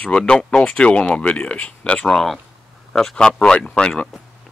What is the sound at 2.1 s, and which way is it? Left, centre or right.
Speech, centre.